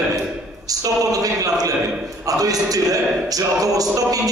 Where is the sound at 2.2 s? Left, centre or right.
Right.